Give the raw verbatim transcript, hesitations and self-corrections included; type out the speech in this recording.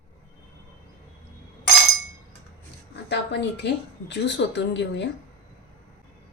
आता आपण इथे ज्यूस ओतून घेऊया.